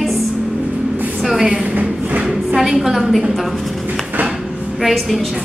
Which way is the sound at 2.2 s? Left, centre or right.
Centre.